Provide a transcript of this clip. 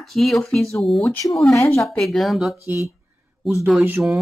Aqui eu fiz o último, né? Já pegando aqui os dois juntos.